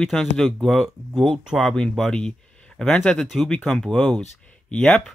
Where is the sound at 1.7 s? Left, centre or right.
Centre.